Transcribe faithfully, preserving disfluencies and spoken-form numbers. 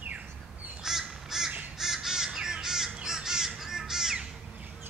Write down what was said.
(no speech)